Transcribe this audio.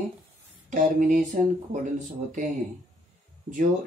Termination कोडन्स होते हैं जो।